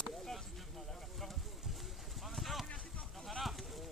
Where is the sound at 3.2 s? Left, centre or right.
Centre.